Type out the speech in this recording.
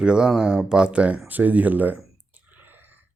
இருக்கிறதா நான் பார்த்தேன் செய்திகளில்.